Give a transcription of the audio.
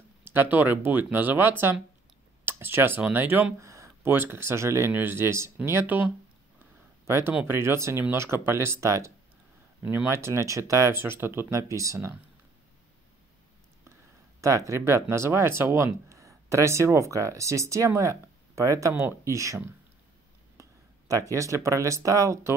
который будет называться, сейчас его найдем, поиска, к сожалению, здесь нету, поэтому придется немножко полистать, внимательно читая все, что тут написано. Так, ребят, называется он «Трассировка системы», поэтому ищем. Так, если пролистал, то